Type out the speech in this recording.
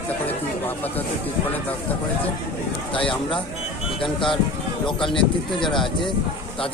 করে আপাতত তিরপলের ব্যবস্থা করেছে। তাই আমরা এখানকার লোকাল নেতৃত্ব যারা আছে তাদের।